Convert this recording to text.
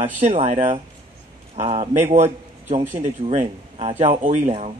新来的美国中心的主任叫欧一良。